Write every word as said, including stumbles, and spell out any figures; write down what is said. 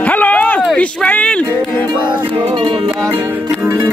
Hello Ismail.